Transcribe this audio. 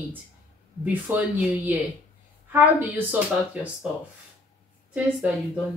Before New Year. How do you sort out your stuff? Things that you don't.